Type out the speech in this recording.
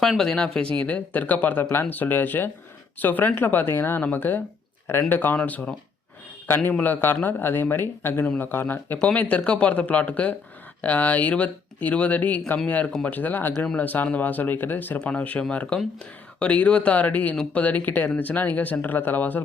Point பார்த்தீங்கன்னா facing இது தெற்க பார்த்த பிளான் சொல்லியாச்சு. ஸோ ஃப்ரண்ட்டில் பார்த்தீங்கன்னா நமக்கு ரெண்டு கார்னர்ஸ் வரும். கன்னிமுலை கார்னர், அதே மாதிரி அக்னிமுலை கார்னர். எப்போவுமே தெற்க பார்த்த பிளாட்டுக்கு 20 அடி கம்மியாக இருக்கும் பட்சத்தில் அக்னிமுலை சார்ந்த வாசல் வைக்கிறது சிறப்பான விஷயமா இருக்கும். ஒரு 26 அடி 30 அடி கிட்டே இருந்துச்சுன்னா நீங்கள் சென்டரில் தலைவாசல்.